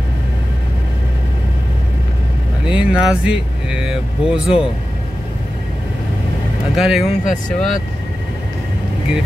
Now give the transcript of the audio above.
Ин назди бозор. Агар ягон кас шавад.